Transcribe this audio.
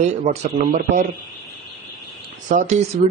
WhatsApp number पर। साथ ही इस।